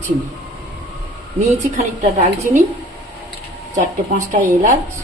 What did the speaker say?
চিনি নিয়েছি খানিকটা, দালচিনি, 4টে 5টা এলাচ।